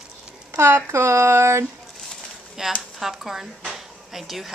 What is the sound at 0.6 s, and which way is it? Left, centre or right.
Speech, right.